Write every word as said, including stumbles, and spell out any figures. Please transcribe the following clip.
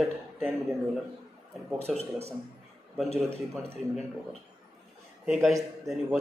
ten million dollar and box office collection one zero three point three million dollar. Hey guys, then you watch.